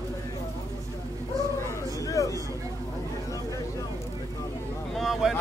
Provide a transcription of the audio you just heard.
Come on, wait.